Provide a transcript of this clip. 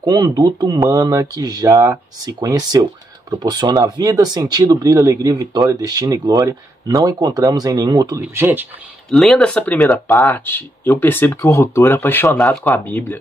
conduta humana que já se conheceu. Proporciona a vida, sentido, brilho, alegria, vitória, destino e glória. Não encontramos em nenhum outro livro. Gente, lendo essa primeira parte, eu percebo que o autor é apaixonado com a Bíblia.